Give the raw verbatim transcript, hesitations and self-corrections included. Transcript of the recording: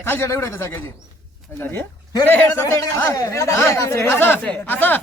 খাইছে, এটা উঠাইতেছে কেজি। আছে। আছে।